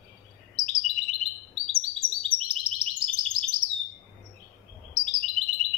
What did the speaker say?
(no speech)